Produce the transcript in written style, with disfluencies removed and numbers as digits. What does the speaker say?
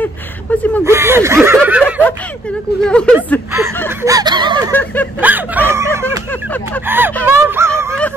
Kasi magutman. Ano ko gawas.